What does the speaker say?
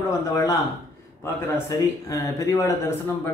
வந்தவெல்லாம் பார்க்குறா, சரி பெரியவாளை தரிசனம்.